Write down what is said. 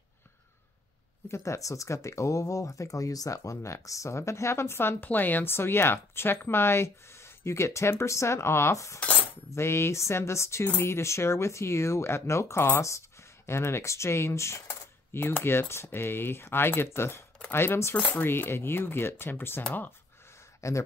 Look at that. So it's got the oval. I think I'll use that one next. So I've been having fun playing. So yeah, check my, you get 10% off. They send this to me to share with you at no cost. And in exchange, you get I get the items for free and you get 10% off. And they're